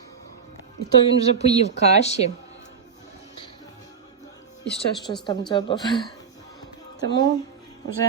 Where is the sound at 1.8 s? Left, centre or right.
Left.